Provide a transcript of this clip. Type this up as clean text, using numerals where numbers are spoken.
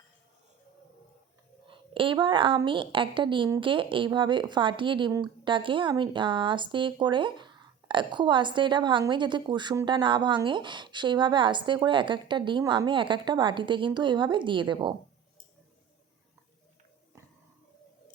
এইবার আমি একটা ডিমকে এইভাবে ফাটিয়ে ডিমটাকে আমি আস্তে করে, খুব আস্তে এটা ভাঙবে যাতে কুসুমটা না ভাঙে, সেইভাবে আস্তে করে এক একটা ডিম আমি এক একটা বাটিতে কিন্তু এইভাবে দিয়ে দেব।